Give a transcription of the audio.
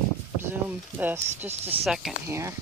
Zoom this just a second here.